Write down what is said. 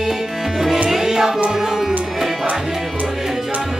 তুমি এই অপরূপ রূপে বাহির হলে।